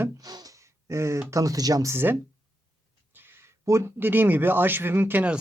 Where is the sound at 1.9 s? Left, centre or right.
Right.